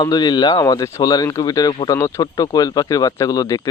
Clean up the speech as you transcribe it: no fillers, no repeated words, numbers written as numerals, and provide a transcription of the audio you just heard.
আলহামদুলিল্লাহ, আমাদের সোলার ইনকিউবেটরে ফোটানো ছোট্ট কোয়েল পাখির বাচ্চাগুলো দেখতে।